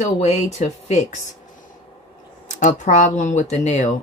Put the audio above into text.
A way to fix a problem with the nail.